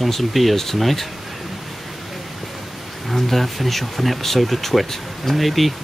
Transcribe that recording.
On some beers tonight and finish off an episode of Twit, and maybe